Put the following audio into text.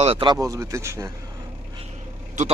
Ale trabo zbytečně. To.